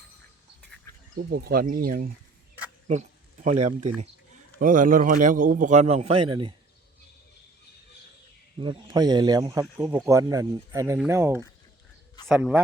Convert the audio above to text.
อุปกรณ์อีหยัง รถพ่อแหลมตินี่ เพราะว่ารถพ่อแหลมกับอุปกรณ์บั้งไฟนั่นนี่ รถพ่อใหญ่แหลมครับ อุปกรณ์นั่น อันนั้นแนวสั่นวาง